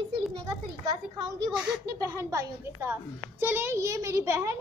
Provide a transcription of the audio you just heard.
से लिखने का तरीका सिखाऊंगी, वो भी अपने बहन भाइयों के साथ। चलें, ये मेरी बहन।